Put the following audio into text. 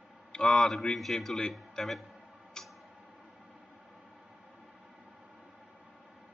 Ah, the green came too late. Damn it.